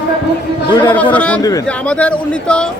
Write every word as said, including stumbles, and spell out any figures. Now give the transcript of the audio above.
দুইটার পরে ফোন দিবেন। যে আমাদের উন্নীত।